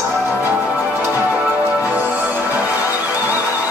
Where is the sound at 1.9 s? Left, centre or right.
Right.